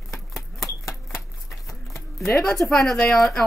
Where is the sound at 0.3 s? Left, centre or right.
Centre.